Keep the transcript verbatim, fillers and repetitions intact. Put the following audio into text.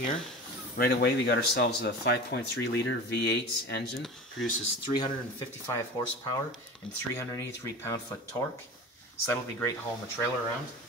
Here, right away we got ourselves a five point three liter V eight engine, produces three hundred fifty-five horsepower and three hundred eighty-three pound-foot torque. So that'll be great hauling the trailer around.